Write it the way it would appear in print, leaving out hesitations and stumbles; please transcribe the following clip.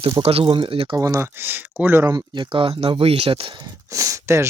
То покажу вам, яка вона кольором, яка на вигляд. Теж.